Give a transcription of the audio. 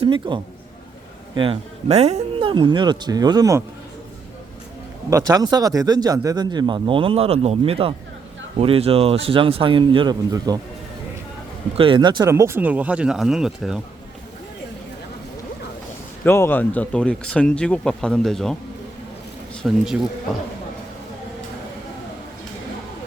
십니까? 예, 맨날 문 열었지. 요즘은 막 장사가 되든지 안 되든지 막 노는 날은 놉니다. 우리 저 시장 상인 여러분들도 그 옛날처럼 목숨 걸고 하지는 않는 것 같아요. 여기가 이제 또 우리 선지국밥 하는 데죠. 선지국밥.